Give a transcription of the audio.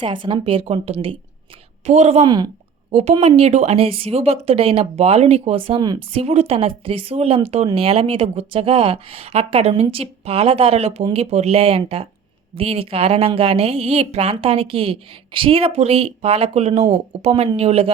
శాసనం పేర్కొంటుంది. పూర్వం ఉపమన్యుడు అనే శివభక్తుడైన బాలుని కోసం శివుడు తన త్రిశూలంతో నేల మీద గుచ్చగా అక్కడ నుంచి పాలధారలు పొంగి పొర్లాయంట. దీని కారణంగానే ఈ ప్రాంతానికి క్షీరపురి పాలకులను ఉపమన్యులుగా.